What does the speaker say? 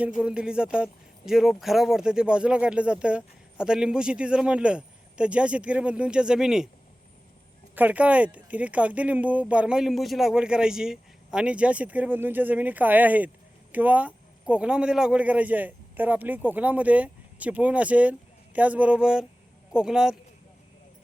करून दिली जातात. जे रोप खराब वाटतं ते बाजूला काढलं जातं. आता लिंबू शेती जर म्हटलं तर ज्या शेतकरी बंधूंच्या जमिनी खडकाळ आहेत तिने कागदी लिंबू, बारमाही लिंबूची लागवड करायची आणि ज्या शेतकरी बंधूंच्या जमिनी काळ्या आहेत किंवा कोकणामध्ये लागवड करायची आहे तर आपली कोकणामध्ये चिपळूण असेल, त्याचबरोबर कोकणात.